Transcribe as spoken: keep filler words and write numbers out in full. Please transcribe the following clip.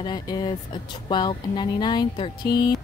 That is a twelve ninety-nine, thirteen.